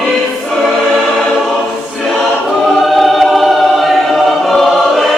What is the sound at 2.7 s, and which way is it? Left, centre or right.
Choir, centre.